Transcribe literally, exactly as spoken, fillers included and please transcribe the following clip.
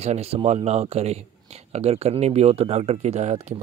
इस्तेमाल ना करे। अगर करनी भी हो तो डॉक्टर की हिदायत की।